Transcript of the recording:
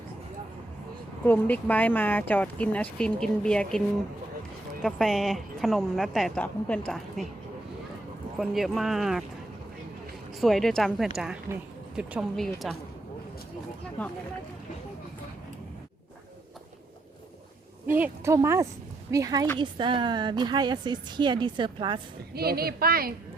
กลุ่มบิ๊กไบค์มาจอดกินไอศครีมกินเบียร์กินกาแฟขนมแล้วแต่จ้ะเพื่อนๆจ้ะนี่ คนเยอะมาก สวยด้วยจ้ะเพื่อนๆจ้ะนี่ จุดชมวิวจ้ะเนาะนี่โทมัส Wie heiß ist hier dieser Platz? นี่นี่ป้าย